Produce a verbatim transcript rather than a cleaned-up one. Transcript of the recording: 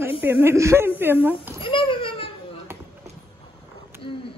Mai pe mai mai pe ma.